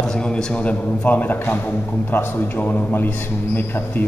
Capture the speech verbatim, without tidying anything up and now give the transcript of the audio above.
Secondi del secondo tempo, per un fallo a metà campo, un contrasto di gioco normalissimo, non è cattivo.